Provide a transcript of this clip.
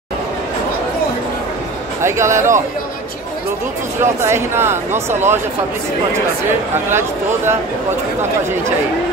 Aí, galera, ó, produtos JR na nossa loja Fabrício Esporte Lazer, a grade toda, pode contar com a gente aí.